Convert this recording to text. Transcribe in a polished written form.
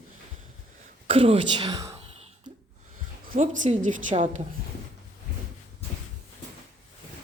Коротше, хлопці і дівчата.